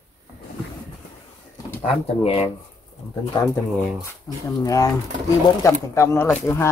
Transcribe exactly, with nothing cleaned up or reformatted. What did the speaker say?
Tám trăm ngàn, ông tính tám trăm ngàn. Tám trăm ngàn với bốn trăm tiền công nữa là triệu hai.